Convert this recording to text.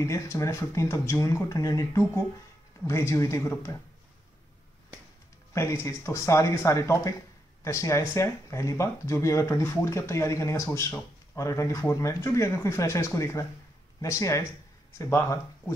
PDF जो मैंने 15 जून को 2022 को भेजी हुई थी ग्रुप पे। पहली चीज़ तो सारे के सारे टॉपिक दिल्ली IAS से आए। पहली बात, जो भी अगर 24 की आप तैयारी करने का सोच रहे हो और अगर 24 में जो भी अगर कोई फ्रेशर इसको देख रहा है, दिल्ली IAS से बाहर कुछ।